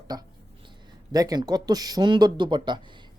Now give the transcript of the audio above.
দেখেন কত সুন্দর দুপাট্টা।